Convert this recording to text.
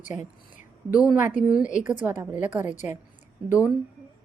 आहे. दोन वाती मिळून एकच वात आपल्याला करायची आहे. दोन.